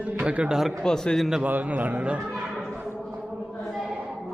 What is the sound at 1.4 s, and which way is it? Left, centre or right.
Speech, right.